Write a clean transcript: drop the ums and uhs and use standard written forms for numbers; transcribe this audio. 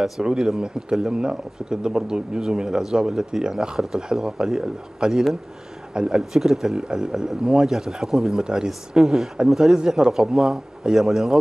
سعودي لما احنا تكلمنا، فكرة ده برضه جزء من الأسباب التي يعني اخرت الحلقة قليلا، فكرة مواجهة الحكومة بالمتاريس. المتاريس دي احنا رفضناها أيام الإنقاذ.